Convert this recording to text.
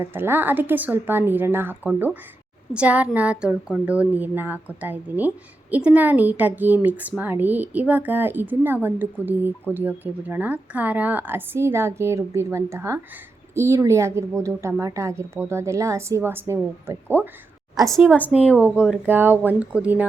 ಇರುತ್ತಲ್ಲ, ಅದಕ್ಕೆ ಸ್ವಲ್ಪ ನೀರನ್ನು ಹಾಕ್ಕೊಂಡು ಜಾರನ್ನ ತೊಳ್ಕೊಂಡು ನೀರನ್ನ ಹಾಕೋತಾ ಇದ್ದೀನಿ. ಇದನ್ನು ನೀಟಾಗಿ ಮಿಕ್ಸ್ ಮಾಡಿ ಇವಾಗ ಇದನ್ನು ಒಂದು ಕುದಿ ಕುದಿಯೋಕ್ಕೆ ಬಿಡೋಣ. ಖಾರ ಹಸಿದಾಗೆ ರುಬ್ಬಿರುವಂತಹ ಈರುಳ್ಳಿ ಆಗಿರ್ಬೋದು, ಟೊಮ್ಯಾಟೊ ಆಗಿರ್ಬೋದು, ಅದೆಲ್ಲ ಹಸಿ ವಾಸನೆ ಹೋಗಬೇಕು. ಹಸಿ ವಾಸನೆ ಹೋಗೋವರೆಗೆ ಒಂದು ಕುದಿನ.